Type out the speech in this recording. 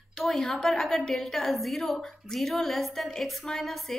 तो यहाँ पर अगर delta 0 0 less than x minus a।